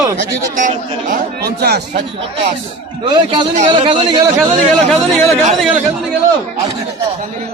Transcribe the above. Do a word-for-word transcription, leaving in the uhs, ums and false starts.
সাঁত্রিশ টাকা, হ্যাঁ? পঞ্চাশ। সাঁত্রিশ পঞ্চাশ। ওই কাজলি গেল, কাজলি গেল, কাজলি গেল, কাজলি গেল, কাজলি গেল, কাজলি গেল। আটত্রিশ টাকা।